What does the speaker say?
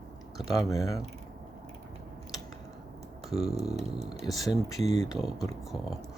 그 다음에 그 S&P도 그렇고.